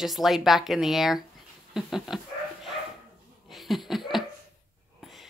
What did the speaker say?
Just laid back in the air.